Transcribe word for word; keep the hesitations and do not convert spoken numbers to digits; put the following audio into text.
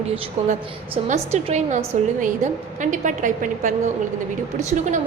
வச்சுக்கோங்க. So must try நான் சொல்லுவேன். இதை கண்டிப்பாக ட்ரை பண்ணி பாருங்கள். உங்களுக்கு இந்த வீடியோ பிடிச்சிருக்கும். நம்ம.